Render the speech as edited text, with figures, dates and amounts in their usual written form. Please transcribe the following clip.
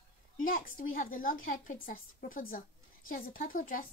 Next, we have the long-haired princess, Rapunzel. She has a purple dress.